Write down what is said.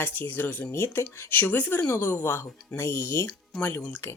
Дасть їй зрозуміти, що ви звернули увагу на її малюнки.